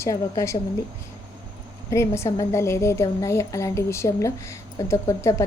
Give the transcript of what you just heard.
అవకాశం ఉంది. ప్రేమ సంబంధాలు ఏదైతే ఉన్నాయో అలాంటి విషయంలో కొంత కొత్త.